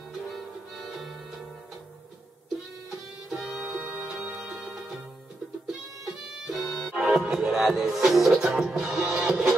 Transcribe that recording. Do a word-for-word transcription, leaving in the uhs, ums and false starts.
Liberales.